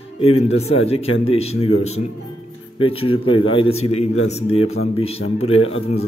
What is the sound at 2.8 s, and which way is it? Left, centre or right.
A man's voice, left.